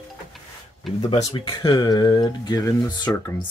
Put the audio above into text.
We did the best we could, given the circumstances.